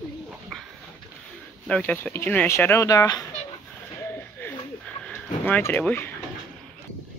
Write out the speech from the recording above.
Da, uitați pe aici, nu e așa rău, dar mai trebuie.